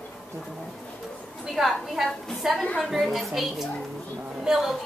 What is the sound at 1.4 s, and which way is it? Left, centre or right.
A woman's voice, centre.